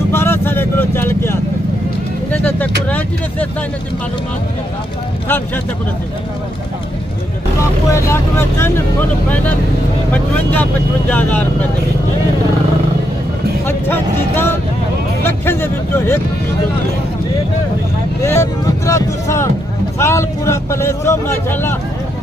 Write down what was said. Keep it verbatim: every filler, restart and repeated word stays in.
दोबारा साडे कोलों चल के आते इन्हें तक रेट ही दसे, इन्हें दी मालूमात सब शायद तक दसे। आपको लग वचन फुल फाइनल पचवंजा पचवंजा हजार रुपए दे विच। अच्छा चीज़ां लखें दे विचों एक चीज होंदी है। एक मुद्रा तुसां साल पूरा पलेसो माशाअल्लाह।